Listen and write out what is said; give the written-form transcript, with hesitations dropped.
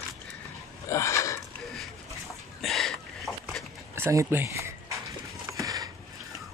Sangit ba?